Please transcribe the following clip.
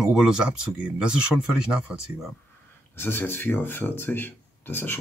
Obolus abzugeben. Das ist schon völlig nachvollziehbar. Es ist jetzt 4:40 Uhr. Das ist schon